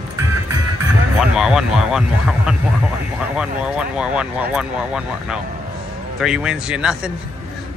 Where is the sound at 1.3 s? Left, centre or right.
Centre.